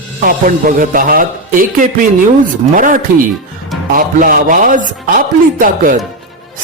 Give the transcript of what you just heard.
आपण बघत आहात AKP news Marathi. आपला आवाज, आपली ताकद.